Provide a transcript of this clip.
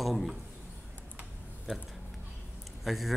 Ohmios. Ya está. Ahí se.